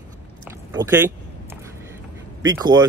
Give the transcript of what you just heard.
Okay? Because